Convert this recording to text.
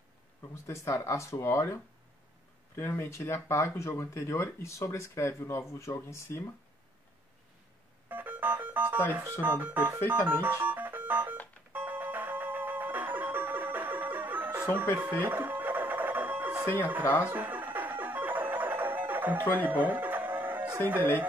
Vamos testar Astro Warrior. Primeiramente ele apaga o jogo anterior e sobrescreve o novo jogo em cima. Está aí funcionando perfeitamente. Som perfeito, sem atraso, controle bom, sem delay.